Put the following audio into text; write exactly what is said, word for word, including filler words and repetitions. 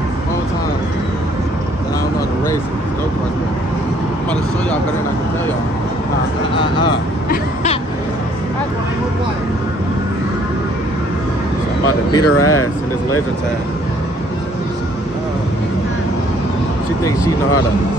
Whole time that I don't know how to race go-karts, but I'm about to show y'all better than I can tell y'all. Ah, ah, ah, ah. So I'm about to beat her ass in this laser tag. Uh, she thinks she know how to.